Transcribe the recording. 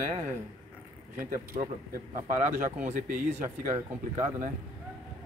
Né? A gente é parado já com os EPIs, já fica complicado, né?